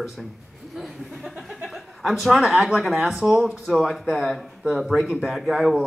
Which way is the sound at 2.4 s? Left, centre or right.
Centre.